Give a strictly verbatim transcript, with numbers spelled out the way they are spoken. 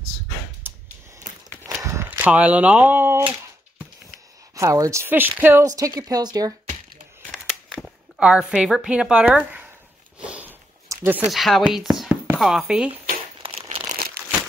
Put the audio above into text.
Tylenol. Howard's fish pills. Take your pills, dear. Our favorite peanut butter. This is Howie's coffee.